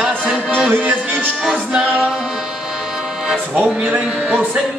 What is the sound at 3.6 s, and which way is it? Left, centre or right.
Music, right.